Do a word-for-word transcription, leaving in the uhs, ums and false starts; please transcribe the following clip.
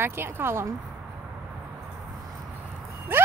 I can't call him.